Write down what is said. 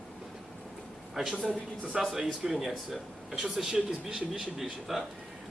А якщо це не тільки XSS, а і SQL ін'єкція? Якщо це ще якісь більше, більше, більше, так?